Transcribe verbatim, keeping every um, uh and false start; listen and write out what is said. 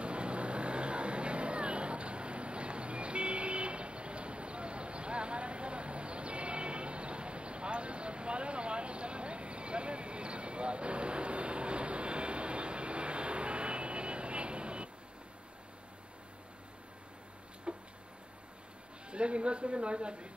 Elect invest करके noise आती।